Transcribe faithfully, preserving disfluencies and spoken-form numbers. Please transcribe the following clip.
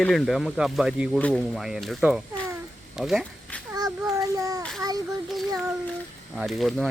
ഉണ്ട്, നമുക്ക് അബ്ബ അരീക്കോട് പോകുമ്പോൾ വാങ്ങിയുണ്ട് കേട്ടോ. ഓക്കെ, അരീക്കോട്.